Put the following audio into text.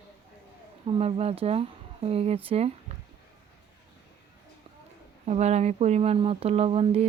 আমার ভাজা হয়ে গেছে। এবার আমি পরিমাণ মতো লবণ দিয়ে।